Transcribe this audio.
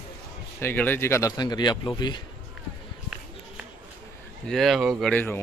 ये गणेश जी का दर्शन करिए आप लोग भी। जय हो गणेश भगवान।